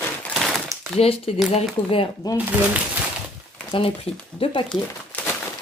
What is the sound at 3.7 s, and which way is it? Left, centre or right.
Speech, left.